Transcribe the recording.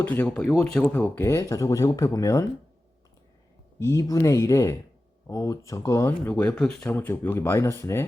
요것도 제곱해 볼게. 자, 저거 제곱해 보면 2분의 1에 잠깐, 요거 fx 잘못 제곱, 여기 마이너스네.